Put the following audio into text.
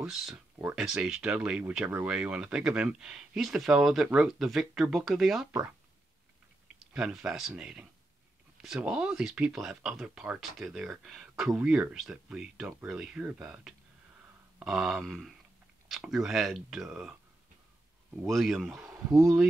Or S.H. Dudley, whichever way you want to think of him. He's the fellow that wrote the Victor Book of the Opera. Kind of fascinating. So all of these people have other parts to their careers that we don't really hear about. You had William Hooley.